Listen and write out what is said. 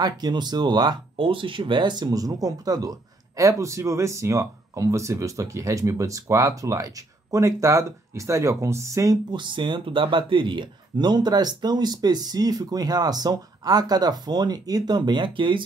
Aqui no celular ou se estivéssemos no computador. É possível ver sim, ó. Como você vê, eu estou aqui, Redmi Buds 4 Lite conectado, está ali, ó, com 100% da bateria. Não traz tão específico em relação a cada fone e também a case.